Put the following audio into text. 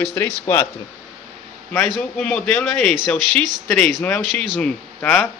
3, 4. Mas o modelo é esse, é o X3, não é o X1, tá?